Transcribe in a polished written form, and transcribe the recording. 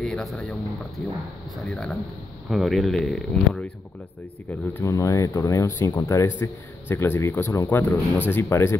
Ir a hacer allá un buen partido y salir adelante. Juan Gabriel, uno revisa un poco la estadística de los últimos 9 torneos, sin contar este, se clasificó solo en 4. No sé si parece